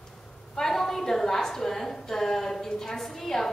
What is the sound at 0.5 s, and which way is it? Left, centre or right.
A woman's voice, centre.